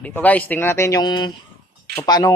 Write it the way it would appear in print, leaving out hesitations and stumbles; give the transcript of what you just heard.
Dito guys, tingnan natin yung kung paano.